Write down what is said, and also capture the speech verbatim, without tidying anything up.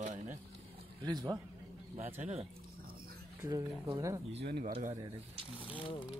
होइन, रिलिज भयो? भएको छैन र। हिजो नि घर गएर हेरेको।